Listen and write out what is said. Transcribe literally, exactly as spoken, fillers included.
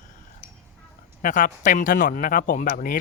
นะครับ เต็มถนนนะครับผมแบบนี้